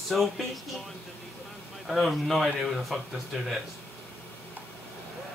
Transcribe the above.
Soapy? I have no idea who the fuck this dude is.